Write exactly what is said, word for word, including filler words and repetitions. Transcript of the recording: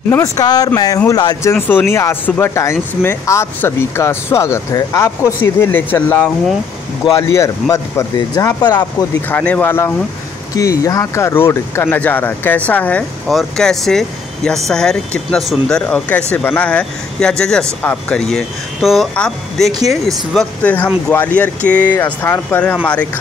नमस्कार, मैं हूं लालचंद सोनी। आज सुबह टाइम्स में आप सभी का स्वागत है। आपको सीधे ले चल रहा हूं ग्वालियर, मध्य प्रदेश, जहां पर आपको दिखाने वाला हूं कि यहां का रोड का नज़ारा कैसा है और कैसे यह शहर कितना सुंदर और कैसे बना है, यह जजस आप करिए। तो आप देखिए, इस वक्त हम ग्वालियर के स्थान पर हमारे।